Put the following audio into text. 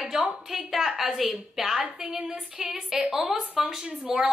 I don't take that as a bad thing in this case. It almost functions more